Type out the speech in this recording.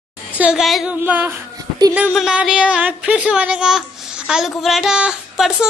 So guys मम्मा dinner बना रही है, आज फिर से बनेगा आलू का पराठा परसों।